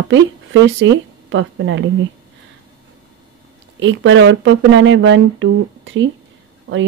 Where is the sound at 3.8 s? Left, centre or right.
Right.